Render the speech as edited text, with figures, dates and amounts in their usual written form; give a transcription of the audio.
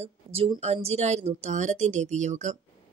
June 5-നായിരുന്നു താരത്തിന്റെ വിയോഗം.